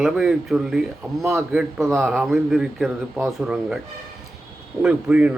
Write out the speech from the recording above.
நிலைமையை சொல்லி அம்மா கேட்பதாக அமைந்திருக்கிறது பாசுரங்கள். உங்களுக்கு புரியும்.